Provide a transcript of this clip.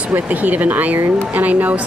With the heat of an iron, and I know